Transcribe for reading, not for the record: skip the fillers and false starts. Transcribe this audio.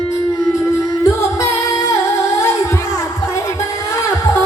ลูกแม่เอ้ยถ้าใครมาพ